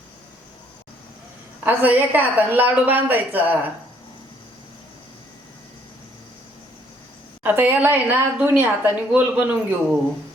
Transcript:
असं एका हाताने लाडू बांधायचा. आता याला आहे ना दोन्ही हाताने गोल बनवून घेऊ.